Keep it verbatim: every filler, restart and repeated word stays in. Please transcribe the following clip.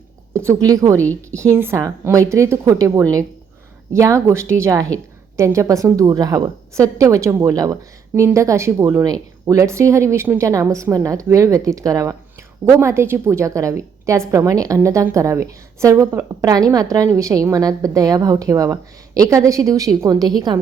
चुगलीखोरी, हिंसा, मैत्रीत खोटे बोलणे या गोष्टी ज्या आहेत त्यांच्यापासून दूर राहावं. सत्यवचन बोलावं. निंदकाशी बोलू नये. उलट श्रीहरी विष्णूंच्या नामस्मरणात वेळ व्यतीत करावा. गोमातेची पूजा करावी. त्याचप्रमाणे अन्नदान करावे. सर्व प्राणीमात्रांविषयी मनात दयाभाव ठेवावा. एकादशी दिवशी कोणतेही काम.